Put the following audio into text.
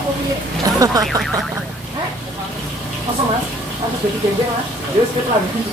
Apa, Mas? Aku jadi gendek, Mas. Ya wis pelanggan.